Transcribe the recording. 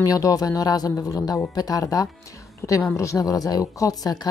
Miodowe, no razem by wyglądało petarda. Tutaj mam różnego rodzaju koce,